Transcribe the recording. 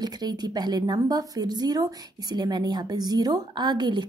लिख रही थी पहले नंबर फिर 0, इसीलिए मैंने यहाँ पे 0 आगे लिख।